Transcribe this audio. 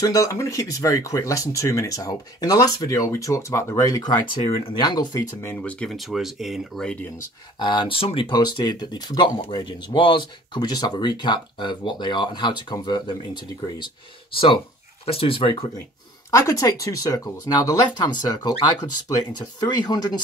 So I'm going to keep this very quick, less than 2 minutes, I hope. In the last video, we talked about the Rayleigh criterion and the angle theta min was given to us in radians. And somebody posted that they'd forgotten what radians was. Could we just have a recap of what they are and how to convert them into degrees? So let's do this very quickly. I could take two circles. Now, the left-hand circle, I could split into 360